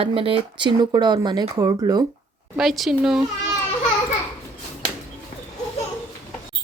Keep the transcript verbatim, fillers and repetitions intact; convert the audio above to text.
ಆದಮೇಲೆ ಚಿನ್ನು ಕೂಡ ಅವ್ರ ಮನೆಗೆ ಹೊರಡ್ಲು. ಬಾಯ್ ಚಿನ್ನು.